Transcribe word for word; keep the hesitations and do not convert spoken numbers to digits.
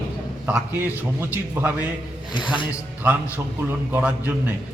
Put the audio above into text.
তাকে সমুচিতভাবে এখানে স্থান সংকুলন করার জন্যে।